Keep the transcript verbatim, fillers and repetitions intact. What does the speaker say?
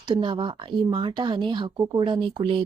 చెప్తున్నావా? ఈ మాట అనే హక్కు కూడా నీకు లేదు.